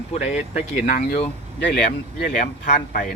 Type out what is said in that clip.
ผู้ใดตะกี้นั่งอยู่ยายแหลมยายแหลมผ่านไป